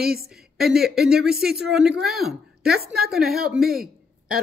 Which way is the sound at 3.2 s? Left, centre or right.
Right.